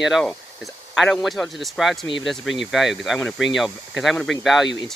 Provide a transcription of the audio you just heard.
At all. Because I don't want y'all to describe to me if it doesn't bring you value, because I want to bring value into